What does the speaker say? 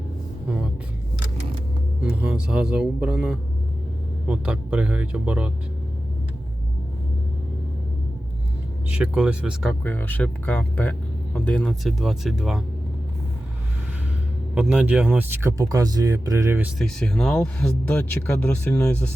От. Нога з газа убрана. Отак пригають обороти. Ще колись вискакує ошибка P1122. Одна діагностика показує приривистий сигнал з датчика дросельної.